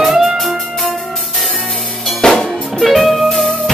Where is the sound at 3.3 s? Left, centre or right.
Centre.